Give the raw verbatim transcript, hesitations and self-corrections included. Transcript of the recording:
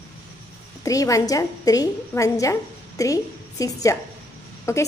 Three one za three one za three six za. Okay.